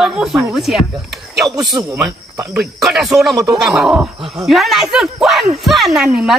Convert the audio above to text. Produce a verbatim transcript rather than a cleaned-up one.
不输不钱。要不是我们反对，跟他说那么多干嘛？哦，原来是惯犯呐，你们。